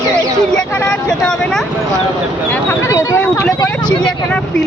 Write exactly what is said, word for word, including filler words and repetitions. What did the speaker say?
চিড়িয়াখানা আর যেতে হবে না, টোটোয় উঠলে পরে চিড়িয়াখানা ফিল।